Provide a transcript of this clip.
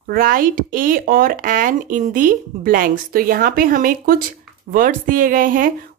Write a or an in the blanks. तो यहाँ पे हमें कुछ वर्ड्स दिए गए हैं।